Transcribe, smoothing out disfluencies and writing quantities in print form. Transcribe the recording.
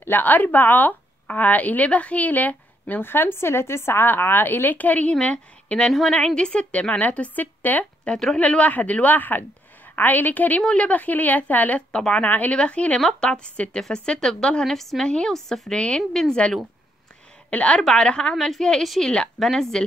ل4 عائلة بخيلة، من 5 ل9 عائلة كريمة. إذا هون عندي 6، معناته الستة بدها تروح للواحد، الواحد عائلة كريمة ولا بخيلة يا ثالث؟ طبعا عائلة بخيلة ما بتعطي الستة، فالستة بتضلها نفس ما هي والصفرين بينزلوا. الأربعة راح أعمل فيها إشي؟ لا، بنزل.